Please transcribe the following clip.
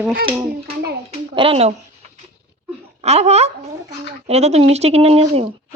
মিষ্টি এটা নাও। আরাফাত, এটা তো তুমি মিষ্টি কিনে নিয়ে যাও।